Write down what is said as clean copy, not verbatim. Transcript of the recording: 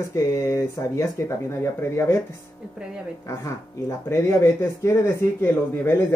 Que sabías que también había prediabetes. El prediabetes. Ajá, y la prediabetes quiere decir que los niveles de